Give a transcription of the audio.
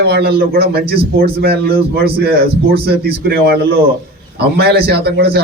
వాళ్ళల్లో కూడా మంచి స్పోర్ట్స్ మ్యాన్లు, స్పోర్ట్స్ తీసుకునే వాళ్ళలో అమ్మాయిల శాతం కూడా చాలా.